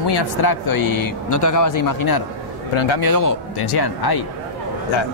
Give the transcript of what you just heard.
Muy abstracto y no te acabas de imaginar. Pero en cambio luego te enseñan, ay,